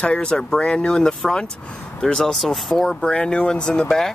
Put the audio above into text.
Tires are brand new in the front. There's also four brand new ones in the back.